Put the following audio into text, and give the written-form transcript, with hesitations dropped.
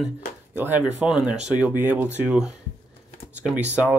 You'll have your phone in there, so you'll be able to, it's going to be solid.